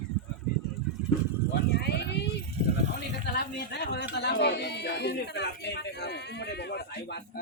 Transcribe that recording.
เอานี่ก็ตลับเมตรนะคนละตลับเมตร นี่ตลับเมตรนะครับผมไม่ได้บอกว่าสายวัด